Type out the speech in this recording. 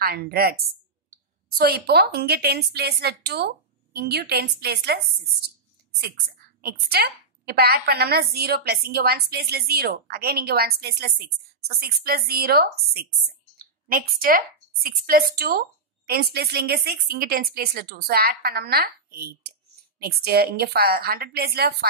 Hundreds. So இப்போ இங்கே tense பிளேஸில் 2, இங்கேயும் டென்ஸ் பிளேஸில் 66. நெக்ஸ்ட்டு இப்போ ஆட் பண்ணோம்னா 0 ப்ளஸ் இங்கே ஒன்ஸ் பிளேஸில் 0, அகைன் இங்கே ஒன்ஸ் பிளேஸில் 6. So 6 plus 0 6. Next 6 plus 2, tens பிளேஸில் இங்கே 6, இங்கே டென்ஸ் பிளேஸில் 2. ஸோ ஆட் பண்ணோம்னா 8. நெக்ஸ்ட்டு இங்கே 100 பிளேஸில்.